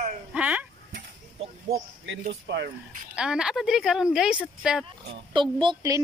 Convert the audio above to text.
Ha? Tugbok, Lindos Farm. Ah, naa ta diri karon guys sa Tugbok.